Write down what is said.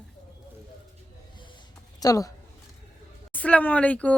চলো। আসসালামু আলাইকুম।